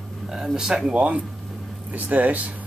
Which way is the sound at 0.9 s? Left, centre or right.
Right.